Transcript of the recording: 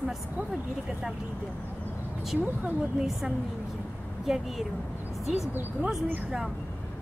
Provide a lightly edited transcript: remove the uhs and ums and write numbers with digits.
Морского берега Тавриды. К чему холодные сомнения? Я верю, здесь был грозный храм.